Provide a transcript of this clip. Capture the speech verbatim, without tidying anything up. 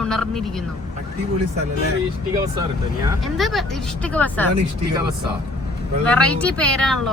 ഉണർന്നിരിക്കുന്നു. അടിപൊളി സ്ഥലല്ലേ? ഇഷ്ടിക ബസാർ. എന്ത് പ- ഇഷ്ടിക ബസാർ? ഇതാണ് ഇഷ്ടിക ബസാർ. വെറൈറ്റി പേരാണല്ലോ.